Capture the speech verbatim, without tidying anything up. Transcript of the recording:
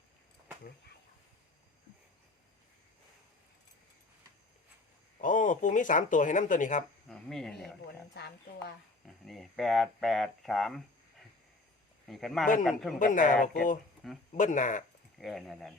โอ้ปูมีสามตัวให้น้ำตัวนี้ครับ มี มี เนี่ย บนสามตัว นี่แปดแปดสามนี่กันมา เบิ้ล กันทุ่ม เบิ้ลหนาบ่ปู เบิ้ลหนา เออนั่นนั่น